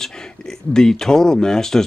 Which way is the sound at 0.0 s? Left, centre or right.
Centre.